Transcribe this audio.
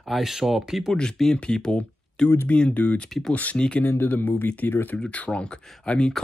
I saw people just being people, dudes being dudes, people sneaking into the movie theater through the trunk. I mean,